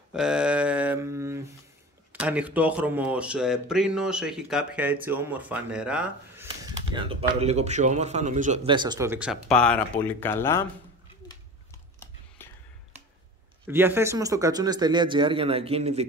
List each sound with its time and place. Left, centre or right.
0.1 s speech: centre
6.9 s a man's voice: centre
12.4 s a sound: centre
13.7 s a man's voice: centre